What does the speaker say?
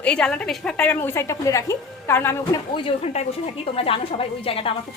এই জানলাটা বেশিরভাগ টাইম আমি ওই সাইডটা খুলে রাখি, কারণ আমি ওখানে ওই যে ওখানটায় বসে থাকি, তোমরা জানো সবাই ওই জায়গাটা আমার খুব।